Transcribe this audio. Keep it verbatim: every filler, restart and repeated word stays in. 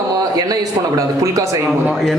நம்ம எண்ணெய் யூஸ் பண்ணக்கூடாது புல்கா செய்யும் போது. ஆமாம்.